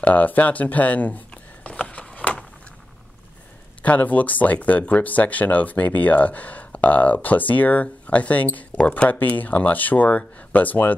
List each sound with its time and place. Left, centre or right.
0.0 s speech: left
2.1 s a sound: left
3.8 s speech: left